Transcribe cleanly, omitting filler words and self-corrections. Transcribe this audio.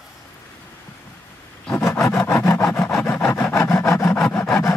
(no speech)